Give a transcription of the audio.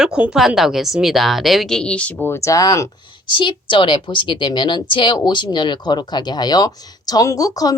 공포한다고 했습니다. 레위기 25장 10절에 보시게 되면은 제50년을 거룩하게 하여 전국.